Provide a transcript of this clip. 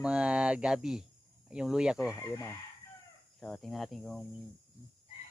Mga gabi, yung luya ko, ayun na. So tingnan natin kung.